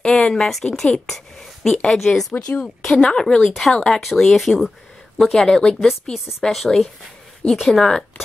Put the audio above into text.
And masking taped the edges, which you cannot really tell actually if you look at it, like this piece especially, you cannot.